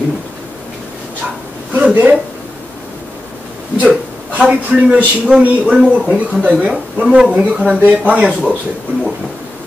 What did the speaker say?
자, 그런데 이제 합이 풀리면 신금이 을목을 공격한다 이거예요? 을목을 공격하는데 방해할 수가 없어요. 을목을 공격.